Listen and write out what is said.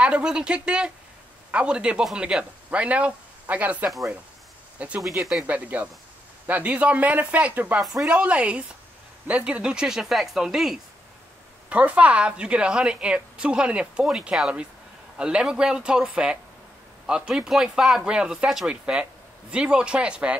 Algorithm kicked in, I would have did both of them together. Right now, I gotta separate them until we get things back together. Now, these are manufactured by Frito-Lay's. Let's get the nutrition facts on these. Per five, you get 240 calories, 11 grams of total fat, 3.5 grams of saturated fat, 0 trans fat.